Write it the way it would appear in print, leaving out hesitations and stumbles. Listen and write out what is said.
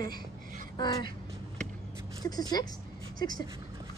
6 6 6.